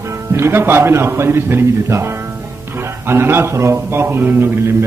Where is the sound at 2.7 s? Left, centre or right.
Right.